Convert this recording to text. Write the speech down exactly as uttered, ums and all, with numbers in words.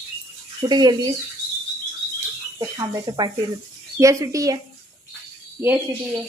कुठे गेलीस? त्या खांब्याच्या पाठी. ये सुटी, ये ये सुटी ये.